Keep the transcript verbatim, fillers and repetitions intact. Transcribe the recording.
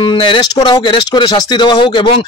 Arrest করা হোক, arrest করে শাস্তি দেওয়া হোক এবং।